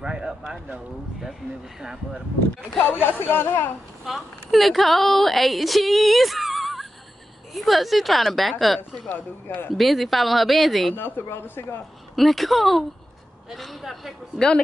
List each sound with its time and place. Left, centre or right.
0.0 s a sound: centre
2.8 s speech: left
4.0 s speech: centre
11.0 s speech: left
12.2 s speech: centre